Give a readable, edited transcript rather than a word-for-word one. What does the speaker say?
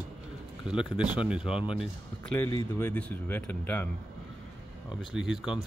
Because look at this one as well, man. Clearly the way this is wet and damp, obviously he's gone.